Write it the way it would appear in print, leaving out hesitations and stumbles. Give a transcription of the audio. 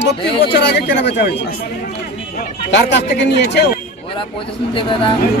32 বছর আগে কেনা বেচা হয়েছে। কার কাছ থেকে নিয়েছে? ওরা পজিশন দেবে না।